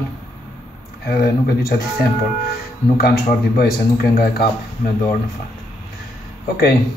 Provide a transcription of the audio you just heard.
Edhe nuk e di çfarë t'i them, por nuk kanë çfarë t'i bëj se nuk e nga e kap me dorë në fakt. Okej.